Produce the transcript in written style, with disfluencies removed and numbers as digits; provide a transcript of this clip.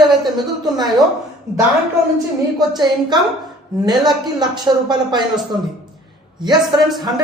ఏవైతే మిగులుతున్నాయో దాంట్లో నుంచి మీకు వచ్చే ఇన్కమ్ నెలకి 1,00,000 రూపాయల పైన వస్తుంది. Yes friends, 100.